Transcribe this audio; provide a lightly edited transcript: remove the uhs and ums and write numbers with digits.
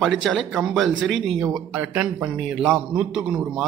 படித்தாலே கம்பல்சரி நீங்கள் அட்டன் பண்ணிடலாம். 100க்கு 100 மார்க்.